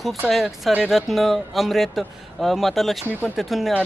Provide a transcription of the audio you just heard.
खूप सारे सारे रत्न, अमृत, माता लक्ष्मी पण तिथून.